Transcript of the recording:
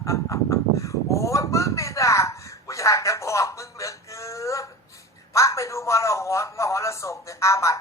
โอ้ยมึงนี่นะกูอยากจะบอกมึงเหลือเกิน พระไปดูมหรสพเนี่ยอาบัติ